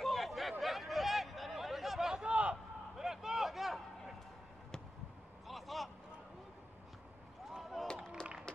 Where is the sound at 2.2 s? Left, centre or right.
Right.